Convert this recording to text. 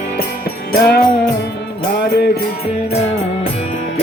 Hare Krishna.